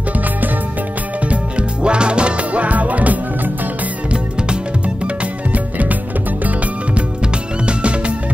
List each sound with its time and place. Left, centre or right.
1.2 s music: right
4.1 s music: right
7.6 s music: right